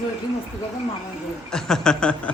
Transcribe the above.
એટલી મસ્તી કરતો મામા જોડે.